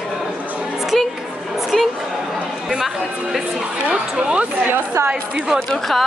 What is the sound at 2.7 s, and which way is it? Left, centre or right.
Speech, centre.